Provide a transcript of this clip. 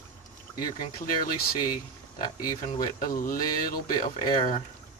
You can clearly see that even with a little bit of air,